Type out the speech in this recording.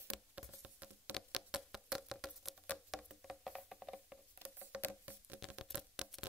(no speech)